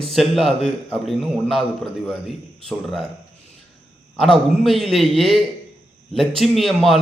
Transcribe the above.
செல்லாது அப்படின்னு ஒன்றாவது பிரதிவாதி சொல்கிறார். ஆனால் உண்மையிலேயே லட்சுமி அம்மாள்.